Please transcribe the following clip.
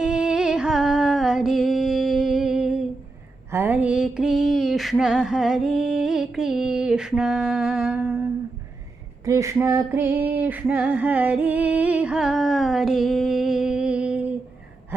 Hare, Hare Krishna Hare Krishna, Krishna Krishna Hare Hare.